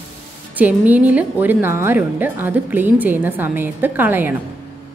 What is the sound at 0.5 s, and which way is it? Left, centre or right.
A woman's voice, centre.